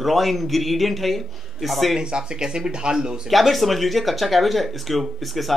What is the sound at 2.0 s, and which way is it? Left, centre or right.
A man's voice, right.